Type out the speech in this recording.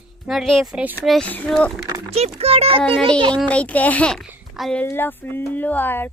ನೋಡ್ರಿ, fresh fresh. ನೋಡಿ ಹೆಂಗೈತೆ. ಅಲ್ಲೆಲ್ಲ ಫುಲ್ಲು.